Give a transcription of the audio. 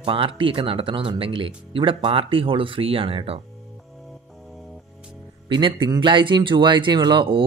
പാർട്ടിയൊക്കെ നടത്തണമെന്നുണ്ടെങ്കിലേ ഇവിടെ party hall free ആണ് കേട്ടോ. പിന്നെ തിങ്കളാഴ്ചയും ചൊവ്വാഴ്ചയുമുള്ള.